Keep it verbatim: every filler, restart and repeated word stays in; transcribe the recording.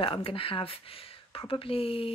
But I'm gonna have probably